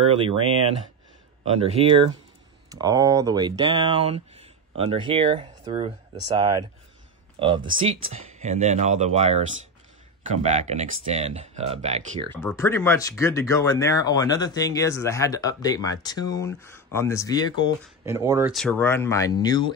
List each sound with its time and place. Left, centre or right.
0.0 s speech: centre
12.3 s speech: centre
18.0 s speech: centre
18.5 s speech: centre